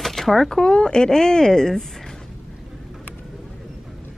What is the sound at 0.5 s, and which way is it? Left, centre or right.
Speech, centre.